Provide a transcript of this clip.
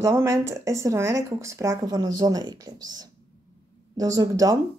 Op dat moment is er dan eigenlijk ook sprake van een zonne-eclips. Dus ook dan